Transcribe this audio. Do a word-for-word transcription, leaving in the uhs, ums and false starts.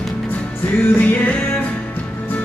To the air.